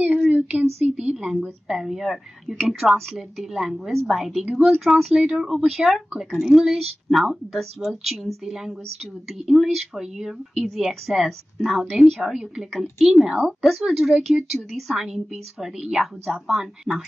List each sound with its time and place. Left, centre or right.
0.0 s a sound: centre
0.9 s speech: centre
5.1 s speech: centre